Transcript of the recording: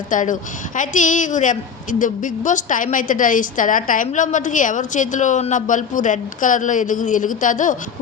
అయితే big boss time అయితే ఇస్తాడు. ఆ టైంలో మటుకు ఎవరి చేతిలో ఉన్న బల్బు రెడ్ కలర్లో వెలుగుతుందో.